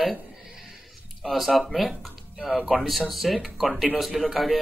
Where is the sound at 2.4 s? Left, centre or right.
Centre.